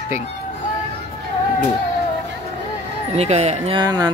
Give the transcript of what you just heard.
Duh. Ini kayaknya.